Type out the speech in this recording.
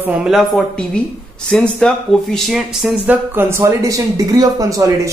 Formula for TV, since the coefficient, since the consolidation, degree of consolidation.